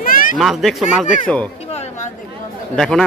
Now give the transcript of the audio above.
মাছ দেখছো? মাছ দেখছো? দেখো না।